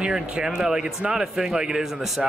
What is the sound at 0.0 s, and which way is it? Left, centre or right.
A man's voice, centre.